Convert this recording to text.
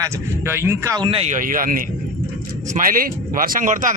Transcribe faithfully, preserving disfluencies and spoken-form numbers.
ఇగో ఇంకా ఉన్నాయి ఇగో ఇవన్నీ. స్మైలీ, వర్షం కొడుతుంది.